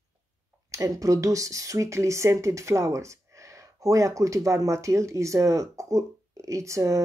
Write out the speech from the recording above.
and produce sweetly scented flowers. Hoya cultivar Mathilde is a